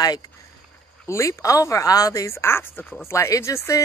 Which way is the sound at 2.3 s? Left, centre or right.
Left.